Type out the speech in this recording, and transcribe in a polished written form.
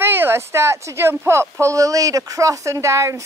Feel her start to jump up, pull the lead across and down.